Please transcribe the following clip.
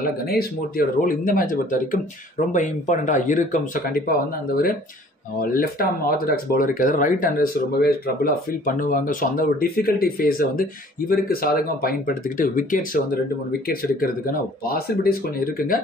Ganesh மூர்த்தியோட role இந்த மேட்சை பொறுத்த வரைக்கும் ரொம்ப இம்பார்ட்டண்ட்டாக இருக்கும். ஸோ கண்டிப்பாக வந்து அந்த ஒரு left arm orthodox பவுலருக்கு எதிராக ரைட் ஹேண்டர்ஸ் ரொம்பவே ட்ரபுளாக ஃபீல் பண்ணுவாங்க. ஸோ அந்த ஒரு டிஃபிகல்ட்டி ஃபேஸை வந்து இவருக்கு சாதகமாக பயன்படுத்திக்கிட்டு விக்கெட்ஸை வந்து 2-3 விக்கெட்ஸ் எடுக்கிறதுக்கான பாசிபிலிட்டிஸ் கொஞ்சம் இருக்குங்க.